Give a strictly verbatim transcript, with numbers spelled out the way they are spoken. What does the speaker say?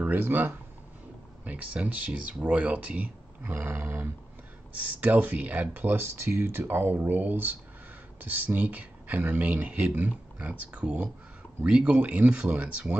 Charisma. Makes sense. She's royalty. Um, stealthy. Add plus two to all rolls to sneak and remain hidden. That's cool. Regal influence. One.